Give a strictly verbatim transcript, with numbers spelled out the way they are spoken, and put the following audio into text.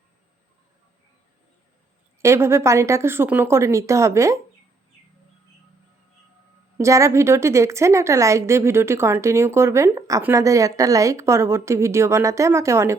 এইভাবে পানিটাকে শুকনো করে নিতে হবে। যারা ভিডিওটি দেখছেন একটা লাইক দিয়ে ভিডিওটি কন্টিনিউ করবেন। আপনাদের একটা লাইক পরবর্তী ভিডিও বানাতে আমাকে অনেক।